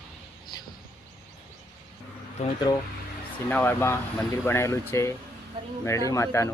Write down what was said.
તો મિત્રો, સિનાવારમાં મંદિર બનાવેલું છે મેલડી માતાનું.